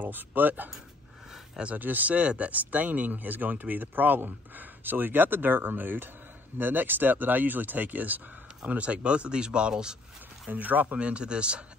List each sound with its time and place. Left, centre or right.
0.0 s speech: right; by 9.9 s centre
10.5 s speech: right